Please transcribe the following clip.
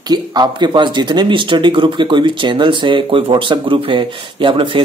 कि आपके पास जितने भी स्टडी ग्रुप के कोई भी चैनल्स है, कोई व्हाट्सएप ग्रुप है या आपने।